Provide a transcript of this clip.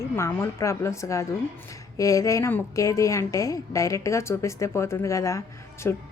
మామూలు ప్రాబ్లమ్స్ కాదు. ఏదైనా ముక్కేది అంటే డైరెక్ట్గా చూపిస్తే పోతుంది కదా.